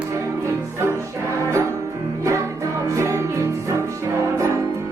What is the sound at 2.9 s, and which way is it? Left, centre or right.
Music, right.